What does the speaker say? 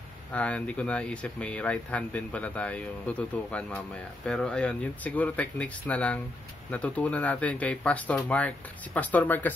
Hindi ko naisip may right hand din pala tayo tututukan mamaya. Pero ayun, yun siguro techniques na lang natutunan natin kay Pastor Mark. Si Pastor Mark kasi.